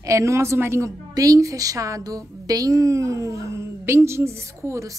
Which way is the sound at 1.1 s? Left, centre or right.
Right.